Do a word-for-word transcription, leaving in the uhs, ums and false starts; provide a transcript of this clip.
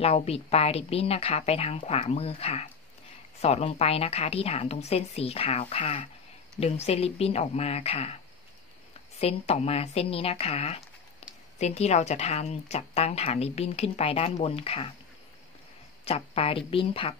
เราบิดปลายริบบิ้นนะคะไปทางขวามือค่ะ สอดลงไปนะคะที่ฐานตรงเส้นสีขาวค่ะ ดึงเส้นริบบิ้นออกมาค่ะ เส้นต่อมาเส้นนี้นะคะ เส้นที่เราจะทำจับตั้งฐานริบบิ้นขึ้นไปด้านบนค่ะ จับปลายริบบิ้นพับ